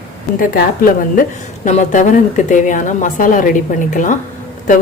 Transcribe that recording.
இந்த கேப்பில் வந்து நம்ம துவரனுக்கு தேவையான மசாலா ரெடி பண்ணிக்கலாம்.